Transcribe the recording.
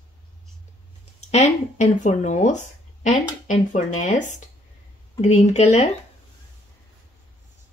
N, N for nose, N, N for nest, green color.